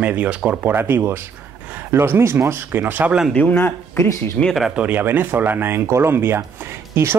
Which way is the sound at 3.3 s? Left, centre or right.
Left.